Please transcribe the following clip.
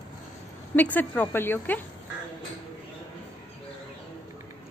Mix it properly, okay?